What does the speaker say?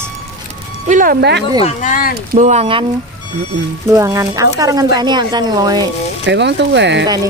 Kuwi lho, Mbak. Bowangan. Bowangan. Heeh. Bowangan. Aku karo ngenteni ancen wonge. Wong tuwek. Ngenteni.